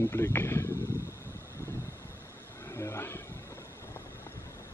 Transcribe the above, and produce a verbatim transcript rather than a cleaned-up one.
Blick. Ja.